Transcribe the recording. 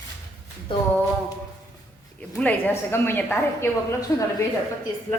તો ભૂલાઈ જશે ગમે અહીંયા તારીખ કેવો લખશું ને એટલે 2025.